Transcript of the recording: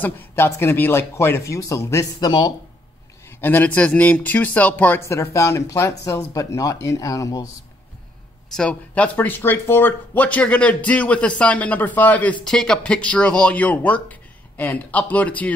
That's going to be like quite a few, so list them all. And then it says name two cell parts that are found in plant cells but not in animals. So that's pretty straightforward. What you're going to do with assignment number 5 is take a picture of all your work and upload it to your